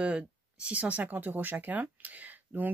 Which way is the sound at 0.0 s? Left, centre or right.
Centre.